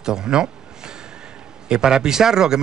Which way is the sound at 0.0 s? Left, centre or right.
Centre.